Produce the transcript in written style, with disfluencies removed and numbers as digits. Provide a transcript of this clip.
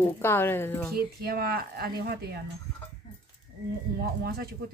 ꓗꓹ ꓡꓰ ꓕꓲ ꓕꓲ ꓟ ꓮ ꓡꓲ ꓧꓪ ꓔꓬ ꓠꓴ ꓥꓪ ꓢ ꓛꓲ ꓗꓳ